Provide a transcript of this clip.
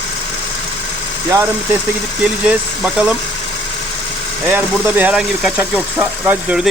Yarın bir teste gidip geleceğiz. Bakalım. Eğer burada herhangi bir kaçak yoksa radyatörü.